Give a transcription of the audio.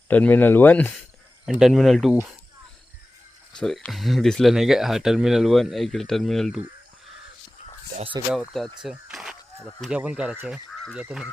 Terminal 1 आणि terminal 2. Sorry, दिसलं नाही काय? हा टर्मिनल 1, इकडे टर्मिनल 2. असं काय होतं आजचं. आता पूजा पण करायची आहे, पूजा तर.